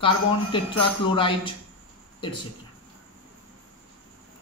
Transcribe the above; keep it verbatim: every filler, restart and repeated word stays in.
Carbon tetrachloride, etcetera.